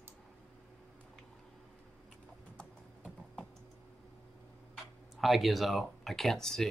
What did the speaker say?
Hi, Gizzo. I can't see.